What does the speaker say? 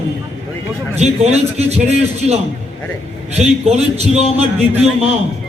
যে কলেজকে ছেড়ে এসেছিলাম সেই কলেজ ছিল আমার দ্বিতীয় মা।